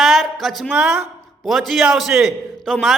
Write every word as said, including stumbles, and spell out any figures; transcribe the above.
કચ્છમાં પહોંચી આવશે. તો મારા.